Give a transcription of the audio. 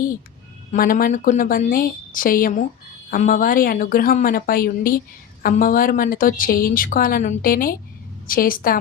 మనం అనుకున్న బందే చెయ్యము. అమ్మవారి అనుగ్రహం మనపై ఉండి అమ్మవారు మనతో చేయించుకోవాలని ఉంటేనే చేస్తాము.